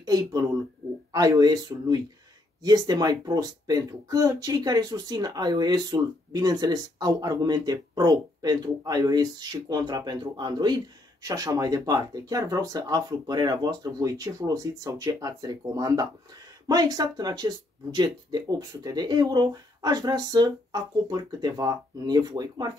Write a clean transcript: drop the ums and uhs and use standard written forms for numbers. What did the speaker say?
Apple-ul cu iOS-ul lui este mai prost pentru că cei care susțin iOS-ul, bineînțeles, au argumente pro pentru iOS și contra pentru Android și așa mai departe. Chiar vreau să aflu părerea voastră, voi ce folosiți sau ce ați recomanda. Mai exact, în acest buget de 800 de euro, aș vrea să acopăr câteva nevoi, cum ar fi